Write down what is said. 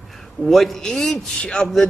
What each of the